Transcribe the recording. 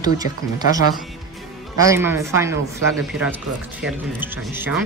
W komentarzach. Dalej mamy fajną flagę piracką jak Twierdzy Nieszczęścia.